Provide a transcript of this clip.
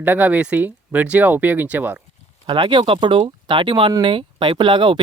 అడ్డంగా వేసి బ్రిడ్జిగా ఉపయోగించేవారు. అలాగే ఒకప్పుడు తాటిమానుని పైపులాగా.